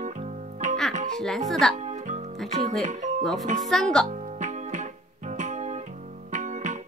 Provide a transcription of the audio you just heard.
啊，是蓝色的。那这回我要放3个。